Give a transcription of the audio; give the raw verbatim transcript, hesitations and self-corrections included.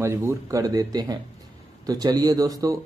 मजबूर कर देते हैं। तो चलिए दोस्तों।